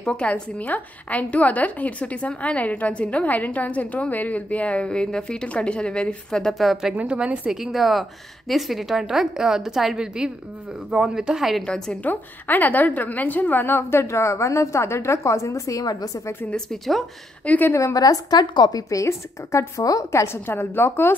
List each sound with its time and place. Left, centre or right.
0.0 s a woman's voice: centre
7.6 s a woman's voice: centre
11.6 s a woman's voice: centre
12.0 s a woman's voice: left
16.5 s a woman's voice: centre
17.4 s a woman's voice: left
17.9 s a woman's voice: left
20.5 s a woman's voice: left